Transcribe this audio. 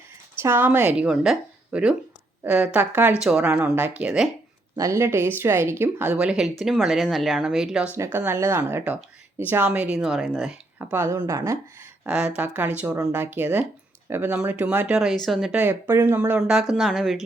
ചാമ അരി കൊണ്ട് ഒരു തക്കാളി ചോറാണ് ഉണ്ടാക്കിയത്. നല്ല ടേസ്റ്റും ആയിരിക്കും, അതുപോലെ ഹെൽത്തിനും വളരെ നല്ലതാണ്, വെയിറ്റ് ലോസിനൊക്കെ നല്ലതാണ് കേട്ടോ ഈ ചാമരി എന്ന് പറയുന്നത്. അപ്പോൾ അതുകൊണ്ടാണ് തക്കാളി ചോറുണ്ടാക്കിയത്. അപ്പോൾ നമ്മൾ ടൊമാറ്റോ റൈസ് വന്നിട്ട് എപ്പോഴും നമ്മൾ ഉണ്ടാക്കുന്നതാണ് വീട്ടിൽ.